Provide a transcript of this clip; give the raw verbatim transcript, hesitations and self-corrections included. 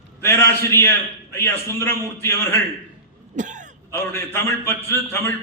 பேராசிரியர் ஐயா சுந்தரமூர்த்தி அவர்கள் அவருடைய தமிழ் பற்று, தமிழ்.